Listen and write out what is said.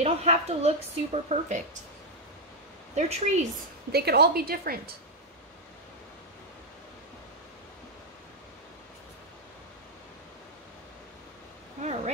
They don't have to look super perfect. They're trees. They could all be different. All right.